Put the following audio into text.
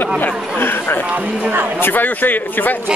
Ci fai uscire, ci fai.